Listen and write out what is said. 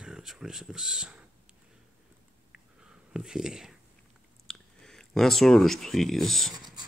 46. Okay. Last orders, please.